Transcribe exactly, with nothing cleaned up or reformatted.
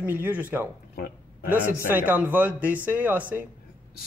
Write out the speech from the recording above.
Milieu jusqu'en haut. Ouais. Là, c'est du cinquante volts D C, A C?